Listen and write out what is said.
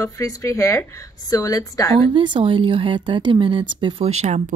Frizz-free hair. So let's dive in. Always oil your hair 30 minutes before shampoo.